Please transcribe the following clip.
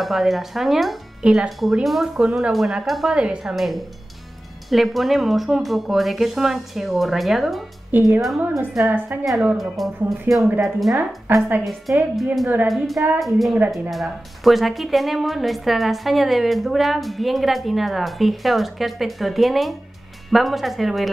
Capa de lasaña y las cubrimos con una buena capa de bechamel. Le ponemos un poco de queso manchego rallado y llevamos nuestra lasaña al horno con función gratinar hasta que esté bien doradita y bien gratinada. Pues aquí tenemos nuestra lasaña de verdura bien gratinada. Fijaos qué aspecto tiene. Vamos a servirla.